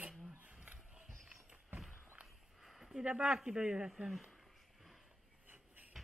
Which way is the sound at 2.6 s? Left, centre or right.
Centre.